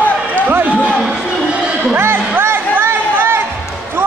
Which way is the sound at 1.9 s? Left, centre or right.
Right.